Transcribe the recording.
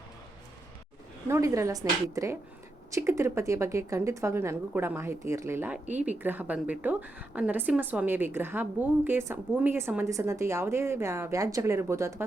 ನೋಡಿದ್ರಲ್ಲ ಸ್ನೇಹಿತರೆ, ಚಿಕ್ಕ ತಿರುಪತಿಯ ಬಗ್ಗೆ ಖಂಡಿತವಾಗ್ಲೂ ನನಗೂ ಕೂಡ ಮಾಹಿತಿ ಇರಲಿಲ್ಲ. ಈ ವಿಗ್ರಹ ಬಂದ್ಬಿಟ್ಟು ನರಸಿಂಹಸ್ವಾಮಿಯ ವಿಗ್ರಹ. ಭೂಮಿಗೆ ಸಂಬಂಧಿಸಿದಂತೆ ಯಾವುದೇ ವ್ಯಾಜ್ಯಗಳಿರ್ಬೋದು ಅಥವಾ.